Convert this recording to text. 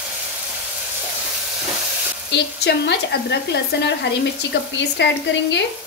1 चम्मच अदरक, लहसुन और हरी मिर्ची का पेस्ट ऐड करेंगे।